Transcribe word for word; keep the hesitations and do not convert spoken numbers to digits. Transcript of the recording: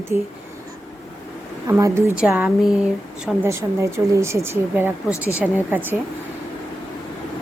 আমার দুই যা আমি সন্ধ্যায় সন্ধ্যায় চলে এসেছি ব্যারাকপুর স্টেশনের কাছে।